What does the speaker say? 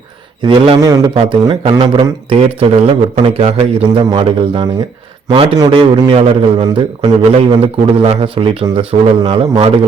இது எல்லாமே வந்து பார்த்தீங்கன்னா கண்ணபுரம் தேர் திடலில் விற்பனைக்காக இருந்த மாடுகள் தானுங்க. மாட்டினுடைய உரிமையாளர்கள் வந்து கொஞ்சம் விலை வந்து கூடுதலாக சொல்லிட்டு இருந்த சூழல்னால மாடுகள்.